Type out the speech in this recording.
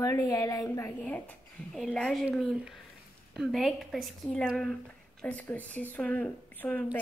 Et elle a une baguette. Et là, j'ai mis bec parce que c'est son bec.